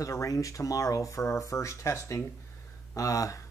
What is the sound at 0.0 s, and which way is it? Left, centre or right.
Speech, left.